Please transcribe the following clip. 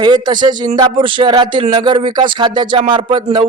आहे. तसेच इंदापूर शहरातील नगर विकास खात्याच्या मार्फत 9.